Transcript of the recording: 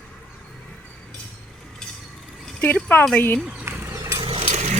திருப்பாவையின்.